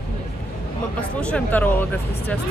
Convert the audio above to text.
Мы послушаем тарологов, естественно.